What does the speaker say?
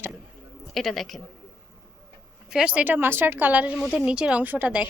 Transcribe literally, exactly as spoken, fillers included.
এটা দেখেন ফিয়ার্স, এটা মাস্টার্ড কালারের মধ্যে নিচের অংশটা দেখেন।